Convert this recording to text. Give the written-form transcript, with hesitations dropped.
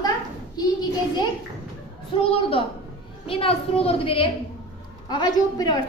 Кийинки кезек суроолордо. Мен азыр суроолорду берем, ага жооп бере.